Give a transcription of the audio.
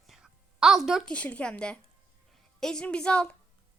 Al, 4 kişilik hem de. Ecrin, bizi al.